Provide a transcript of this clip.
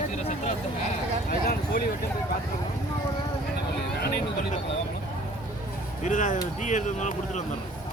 அதுதான் கோழி மட்டும் போய் பார்த்துட்டு. இருடா, டீ எடுத்து வந்தாலும் கொடுத்துட்டு வந்துடுறேன்.